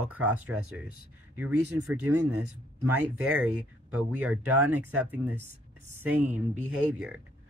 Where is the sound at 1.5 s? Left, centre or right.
Right.